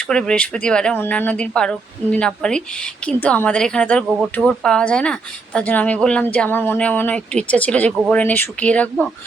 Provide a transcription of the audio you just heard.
করে বৃহস্পতিবারে, অন্যান্য দিন পারুক না পারি, কিন্তু আমাদের এখানে তো আর গোবর টোবর পাওয়া যায় না। তার জন্য আমি বললাম যে আমার মনে মনে একটু ইচ্ছা ছিল যে গোবর এনে শুকিয়ে রাখবো।